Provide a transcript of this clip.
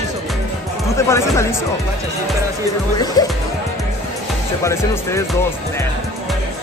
¿Tú te pareces a Lizzo? Se parecen ustedes dos.